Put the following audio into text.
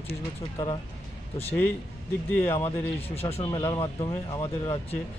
25 বছর তারা। তো সেই দিক দিয়ে আমাদের এই সুশাসন মেলার মাধ্যমে আমাদের রাজ্যে।